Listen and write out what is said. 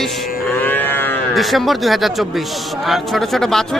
December 2024। আর ছোট ছোট বাছুর।